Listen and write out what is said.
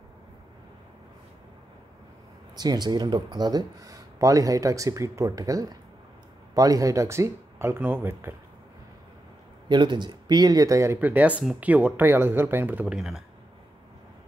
C answer இரண்டும், அதாவது polyhydroxy பியூட்ரோட்டுகள், polyhydroxy அல்கனோவேட்கள். 75. PLA தயாரிப்பில் டேஸ் முக்கிய ஒற்றை அலகுகள் பயன்படுத்தப்படுகின்றன.